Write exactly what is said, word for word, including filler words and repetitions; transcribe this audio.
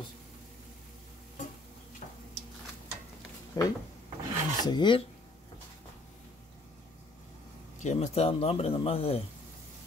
Ok, vamos a seguir. Que ya me está dando hambre nomás de...